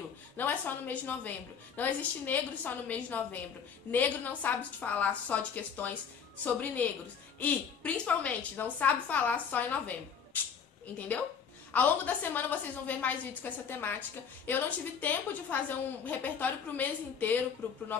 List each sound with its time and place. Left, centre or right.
0.4 s a woman's voice: left
11.7 s a woman's voice: left